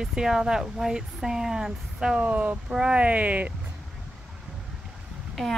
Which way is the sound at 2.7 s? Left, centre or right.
Centre.